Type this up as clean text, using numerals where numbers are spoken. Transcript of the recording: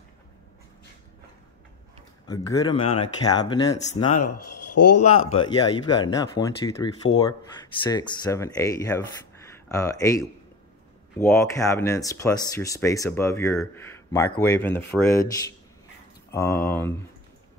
A good amount of cabinets, not a whole lot, but yeah, you've got enough. 1, 2, 3, 4, 6, 7, 8. You have 8 wall cabinets plus your space above your microwave and the fridge.